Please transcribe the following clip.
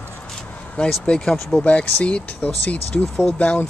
Nice big comfortable back seat. Those seats do fold down